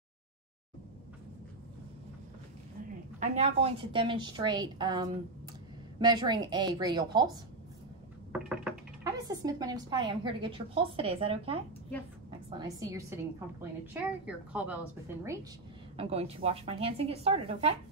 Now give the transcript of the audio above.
All right. I'm now going to demonstrate measuring a radial pulse. Hi, Mrs. Smith. My name is Patty. I'm here to get your pulse today. Is that okay? Yes. Excellent. I see you're sitting comfortably in a chair. Your call bell is within reach. I'm going to wash my hands and get started, okay?